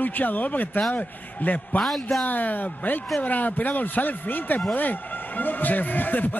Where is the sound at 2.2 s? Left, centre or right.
Left.